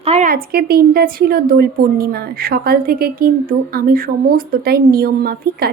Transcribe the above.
আর আজকের দিনটা ছিল দোল পূর্ণিমা। সকাল থেকে কিন্তু আমি সমস্তটাই নিয়ম মাফিক কাজ।